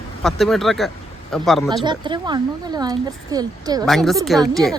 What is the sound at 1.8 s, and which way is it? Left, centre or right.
Speech, centre.